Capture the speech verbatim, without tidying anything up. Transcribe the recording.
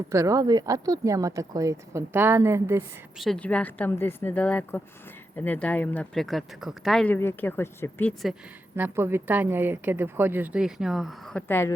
Суперовий, а тут нема такої фонтани десь при дверях, там десь недалеко. Не даємо, наприклад, коктейлів якихось чи піци на повітання, коли входиш до їхнього готелю.